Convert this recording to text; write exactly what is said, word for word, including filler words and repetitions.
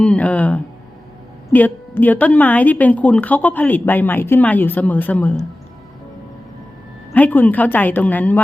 เออ เดี๋ยวเดี๋ยวต้นไม้ที่เป็นคุณเขาก็ผลิตใบใหม่ขึ้นมาอยู่เสมอๆ ให้คุณเข้าใจตรงนั้นว่า